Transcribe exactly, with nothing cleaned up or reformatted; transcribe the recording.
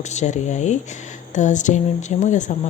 జరిగాయి. థర్స్డే నుంచేమో ఇక సమ్మర్.